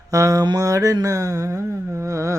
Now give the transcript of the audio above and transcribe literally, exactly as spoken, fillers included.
আমার না।